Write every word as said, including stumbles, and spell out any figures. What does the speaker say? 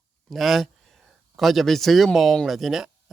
นะ ก็จะไปซื้อมองแหละทีเนี้ย